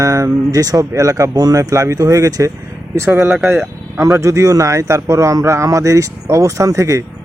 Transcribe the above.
যেসব এলাকা বন্যায় প্লাবিত হয়ে গেছে, এসব এলাকায় আমরা যদিও নাই, তারপরও আমরা আমাদের অবস্থান থেকে।